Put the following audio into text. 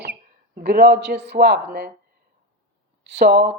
Grodzie sławny, co.